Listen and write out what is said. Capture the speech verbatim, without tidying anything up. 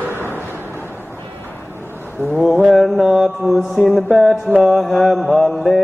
Puer natus in Bethlehem.